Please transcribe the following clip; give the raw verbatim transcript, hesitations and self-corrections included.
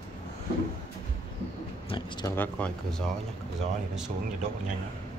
Đấy, cho bác coi cửa gió nhé, cửa gió thì nó xuống nhiệt độ nhanh lắm.